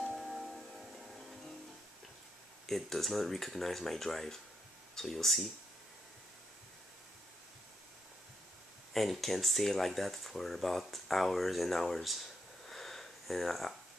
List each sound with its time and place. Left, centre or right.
0.2 s music: centre
2.6 s speech: centre
8.9 s speech: centre